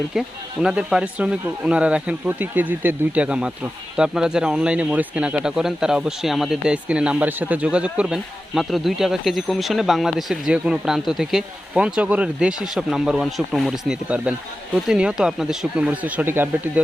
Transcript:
ওনাদের পারিশ্রমিক ওনারা রাখেন প্রতি কেজিতে 2 টাকা মাত্র। তো আপনারা যারা অনলাইনে মরিচ কেনাকাটা করেন তারা অবশ্যই আমাদের দেয়া স্ক্রিনে নাম্বারের সাথে যোগাযোগ করবেন। মাত্র 2 টাকা কেজি কমিশনে বাংলাদেশের যে কোনো প্রান্ত থেকে পঞ্চগড়ের দেশি সব নাম্বার 1 শুকনো মরিচ নিতে পারবেন। প্রতিনিয়ত আপনাদের শুকনো মরিচের সঠিক আপডেটটি দেওয়ার।